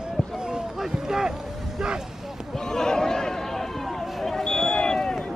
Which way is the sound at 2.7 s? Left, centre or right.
Centre.